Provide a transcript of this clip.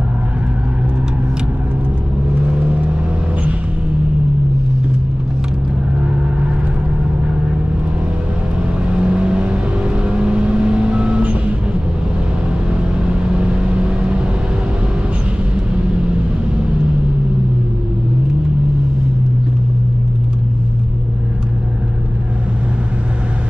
(no speech)